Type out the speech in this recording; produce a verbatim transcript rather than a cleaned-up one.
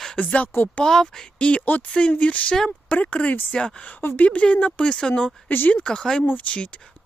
Закопав і оцим віршем прикрився. В Біблії написано: жінка хай мовчить.